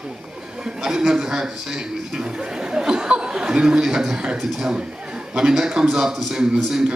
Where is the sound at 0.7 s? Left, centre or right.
Centre.